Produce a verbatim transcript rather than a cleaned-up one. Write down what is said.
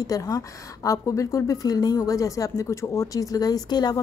तरह आपको बिल्कुल भी फील नहीं होगा जैसे आपने कुछ और चीज़ लगाई। इसके अलावा।